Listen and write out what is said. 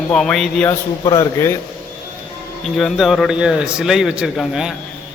ரொம்ப அமைதியாக சூப்பராக இருக்குது. இங்கே வந்து அவருடைய சிலை வச்சுருக்காங்க.